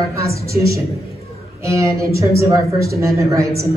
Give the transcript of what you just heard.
Our Constitution and in terms of our First Amendment rights and